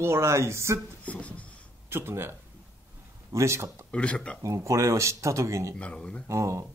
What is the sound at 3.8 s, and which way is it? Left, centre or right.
Speech, centre.